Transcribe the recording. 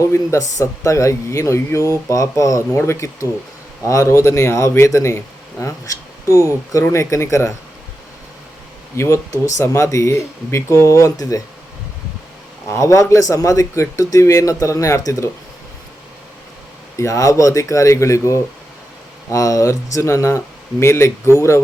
ನೋವಿಂದ ಸತ್ತಾಗ ಏನು ಅಯ್ಯೋ ಪಾಪ ನೋಡಬೇಕಿತ್ತು ಆ ರೋದನೆ, ಆ ವೇದನೆ, ಅಷ್ಟು ಕರುಣೆ ಕನಿಕರ. ಇವತ್ತು ಸಮಾಧಿ ಬಿಕೋ ಅಂತಿದೆ. ಆವಾಗಲೇ ಸಮಾಧಿ ಕಟ್ಟುತ್ತೀವಿ ಅನ್ನೋ ಥರನೇ ಆಡ್ತಿದ್ರು. ಯಾವ ಅಧಿಕಾರಿಗಳಿಗೂ ಆ ಅರ್ಜುನನ ಮೇಲೆ ಗೌರವ.